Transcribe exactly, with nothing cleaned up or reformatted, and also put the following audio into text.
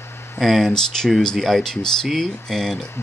And choose the I two C and